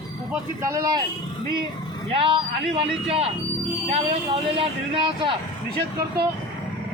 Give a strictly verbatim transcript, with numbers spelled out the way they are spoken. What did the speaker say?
उपस्थित झालेला आहे. मी या आणीबाणीच्या त्यावेळेस लावलेल्या निर्णयाचा निषेध करतो.